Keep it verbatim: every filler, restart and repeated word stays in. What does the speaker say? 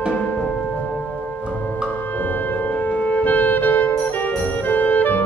(no speech)